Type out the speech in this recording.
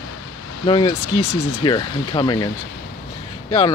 Knowing that ski season's here and coming, and yeah, I don't know.